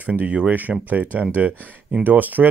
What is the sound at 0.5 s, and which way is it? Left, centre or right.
Speech, right.